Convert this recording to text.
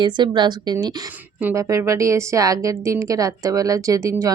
এসে ব্রাশ করে নিই। বাপের বাড়ি এসে আগের দিনকে রাত্রেবেলা যেদিন।